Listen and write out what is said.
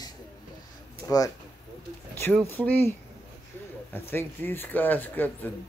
But truthfully, I think these guys got the